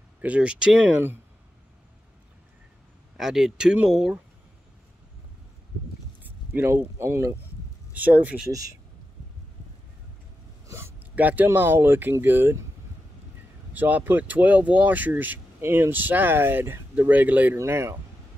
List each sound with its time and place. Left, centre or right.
0.2 s speech: centre
3.2 s speech: centre
6.2 s a sound: right
7.0 s speech: right
7.9 s speech: right
8.5 s speech: right
10.7 s a sound: right
11.1 s speech: right
13.7 s speech: right
17.6 s speech: right